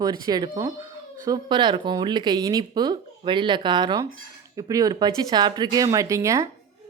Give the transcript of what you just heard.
பொரித்து எடுப்போம். சூப்பராக இருக்கும். உள்ளுக்க இனிப்பு, வெளியில் காரம். இப்படி ஒரு பஜ்ஜி சாப்பிட்ருக்கவே மாட்டீங்க.